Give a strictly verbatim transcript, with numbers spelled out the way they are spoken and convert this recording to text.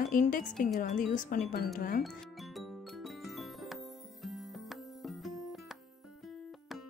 Index finger வந்து use பண்ணி பண்ணுறேன்.